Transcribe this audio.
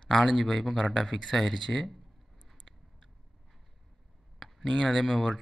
4-5 பைப்பும் கரெக்டாக ஃபிக்ஸ் ஆயிடுச்சு. நீங்கள் அதேமாதிரி ஒரு.